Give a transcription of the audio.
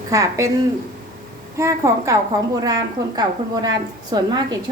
ค่ะเป็น ผ้าของเก่าของโบราณคนเก่าคนโบราณส่วนมากจะช